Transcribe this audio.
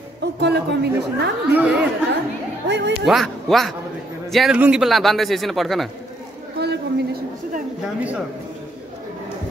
ओ colour combination दामी देख्यो है, हेर त। ओइ ओइ। वाह वाह, त्यहाँनिर लुङ्गी पनि बाँध्दैछ एकछिन, पर्ख न। कलर कम्बिनेसन कस्तो दामी। दामी छ।